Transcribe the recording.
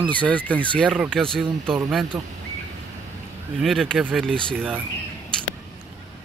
De este encierro que ha sido un tormento. Y mire qué felicidad.